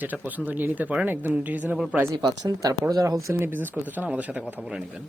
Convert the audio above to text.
যেটা পছন্দ নিয়ে নিতে পারেন, একদম রিজনেবল প্রাইসেই পাচ্ছেন। তারপরে যারা হোলসেল নিয়ে বিজনেস করতে চান আমাদের সাথে কথা বলে নেবেন।